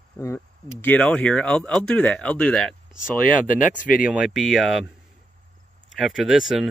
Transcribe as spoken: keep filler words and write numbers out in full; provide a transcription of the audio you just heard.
get out here. I'll, I'll do that. I'll do that. So yeah, the next video might be uh, after this, and.